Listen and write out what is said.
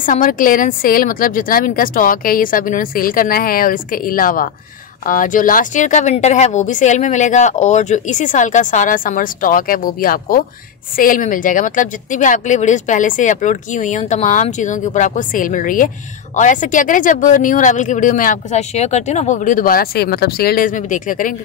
Summer clearance sale, मतलब जितना भी इनका स्टॉक है ये सब इन्होंने सेल करना है। और इसके अलावा जो लास्ट ईयर का विंटर है वो भी सेल में मिलेगा और जो इसी साल का सारा समर स्टॉक है वो भी आपको सेल में मिल जाएगा। मतलब जितनी भी आपके लिए वीडियोस पहले से अपलोड की हुई हैं उन तमाम चीज़ों के ऊपर आपको सेल मिल रही है। और ऐसा क्या करें, जब न्यू अराइवल की वीडियो मैं आपके साथ शेयर करती हूँ ना, वो वीडियो दोबारा से मतलब सेल डेज में भी देख लिया करें।